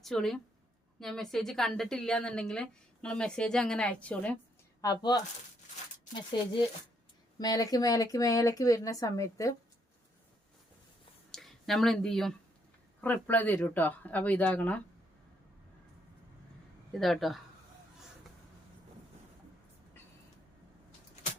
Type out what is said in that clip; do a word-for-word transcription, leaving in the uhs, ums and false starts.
അയച്ചോളി. ഞാൻ മെസ്സേജ് കണ്ടിട്ടില്ല എന്നുണ്ടെങ്കിൽ നിങ്ങൾ മെസ്സേജ് അങ്ങനെ അയച്ചോളി. അപ്പോൾ മെസ്സേജ് മേലേക്ക് മേലേക്ക് മേലേക്ക് വരുന്ന സമയത്ത് നമ്മൾ എന്ത് ചെയ്യും? റിപ്ലൈ തരും കേട്ടോ. അപ്പോൾ ഇതാകണം, ഇതാട്ടോ.